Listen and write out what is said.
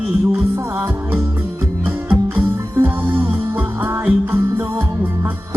อยู่สาย ลำว่าอายฮักน้องฮัก